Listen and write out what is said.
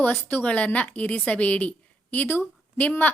ವಸ್ತುಗಳನ್ನು ಇರಿಸಬೇಡಿ. ಇದು ನಿಮ್ಮ.